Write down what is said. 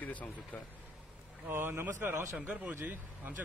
कितें सांगूंक सोदता? नमस्कार, हांव शंकर पोळजी. आमच्या.